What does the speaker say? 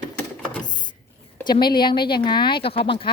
จะไม่เลี้ยงได้ยังไงก็เขาบังคับ